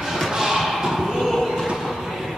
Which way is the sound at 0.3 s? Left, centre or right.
Centre.